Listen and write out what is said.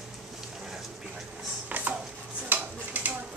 I'm gonna be like this. So.